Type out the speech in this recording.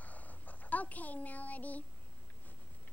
Okay, Melody.